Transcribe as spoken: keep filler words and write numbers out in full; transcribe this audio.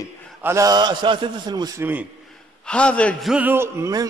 على أساتذة المسلمين. هذا جزء من.